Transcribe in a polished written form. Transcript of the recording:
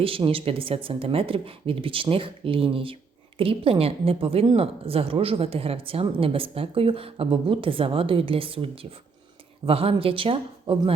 Вище ніж 50 см від бічних ліній. Кріплення не повинно загрожувати гравцям небезпекою або бути завадою для суддів. Вага м'яча обмежена.